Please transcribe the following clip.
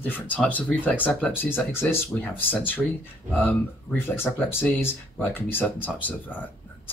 Different types of reflex epilepsies that exist. We have sensory reflex epilepsies, where it can be certain types of